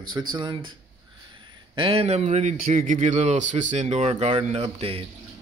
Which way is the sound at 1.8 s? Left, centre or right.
Right.